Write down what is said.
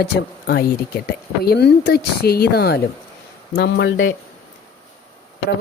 ആയിരിക്കട്ടെ. അപ്പോൾ എന്ത് ചെയ്താലും നമ്മളുടെ